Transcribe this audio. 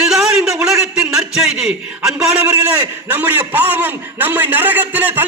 இதுதான் இந்த உலகத்தின் நற்செய்தி. அன்பானவர்களே, நம்முடைய பாவம் நம்மை நரகத்திலே.